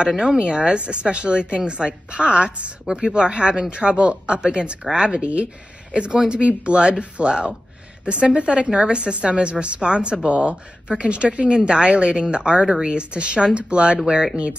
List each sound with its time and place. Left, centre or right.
0.4 s a woman's voice: right
1.9 s a woman's voice: right
6.4 s a woman's voice: right
8.6 s a woman's voice: right